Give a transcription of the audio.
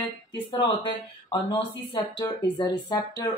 किस तरह होता है? A nociceptor is a receptor।